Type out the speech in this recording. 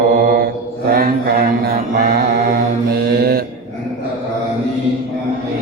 Saṅghaṃ namāmi.